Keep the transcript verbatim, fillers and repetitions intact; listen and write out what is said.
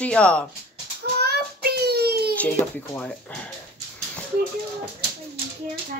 Uh, Hoppy! Jacob, be quiet. You do look like you can't.